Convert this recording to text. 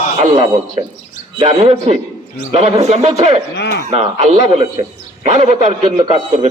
আল্লাহ বলছেন। যে আমি বলছি, জামাত ইসলাম বলছে না, আল্লাহ বলেছে মানবতার জন্য কাজ করবে।